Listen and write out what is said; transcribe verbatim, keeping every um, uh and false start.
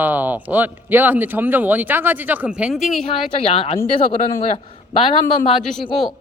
원. 얘가 근데 점점 원이 작아지죠? 그럼 bending이 살짝 안 돼서 그러는 거야. 말 한번 봐주시고.